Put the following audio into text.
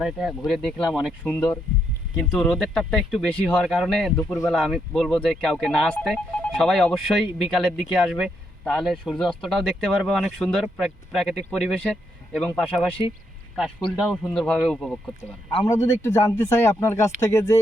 এটা ঘুরে দেখলাম অনেক সুন্দর, কিন্তু রোদের তাপটা একটু বেশি হওয়ার কারণে দুপুরবেলা আমি বলবো যে কাউকে না আসতে, সবাই অবশ্যই বিকালের দিকে আসবে, তাহলে সূর্য অস্তটাও দেখতে পারবে অনেক সুন্দর প্রাকৃতিক পরিবেশে, এবং পাশাপাশি কাশফুলটাও সুন্দরভাবে উপভোগ করতে পারবে। আমরা যদি একটু জানতে চাই আপনার কাছ থেকে যে